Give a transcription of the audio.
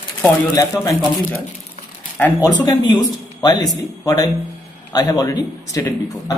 for your laptop and computer, and also can be used wirelessly, what I have already stated before.